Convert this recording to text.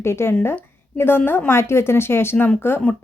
കിട്ടിയിട്ടുണ്ട്. ഇനി ഇതൊന്ന് മാറ്റി വെച്ചതിന് ശേഷം നമുക്ക് മുട്ട